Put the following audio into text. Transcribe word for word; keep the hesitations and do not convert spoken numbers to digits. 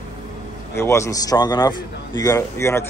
It wasn't strong enough. You gotta, you gonna.